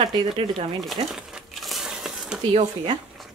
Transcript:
Cut ചെയ്തിട്ട് എടുക്കാൻ വേണ്ടിയിട്ട് തീ ഓഫ് ചെയ്യാം.